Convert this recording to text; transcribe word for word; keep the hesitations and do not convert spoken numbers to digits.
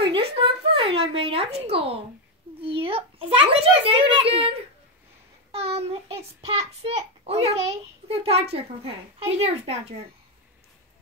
This is my friend I made at school. Yep. Is that the new What's your name student? again? Um, it's Patrick. Oh, yeah. Okay. Okay, Patrick, okay. His name's Patrick.